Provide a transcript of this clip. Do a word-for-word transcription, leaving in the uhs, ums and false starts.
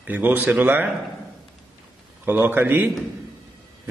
Pegou o celular, coloca ali.